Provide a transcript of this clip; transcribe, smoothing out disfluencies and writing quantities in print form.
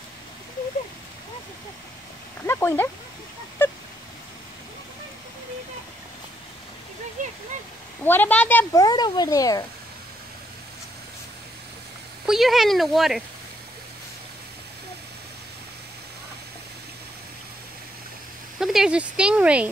I'm not going there. What about that bird over there? Put your hand in the water. Look, there's a stingray.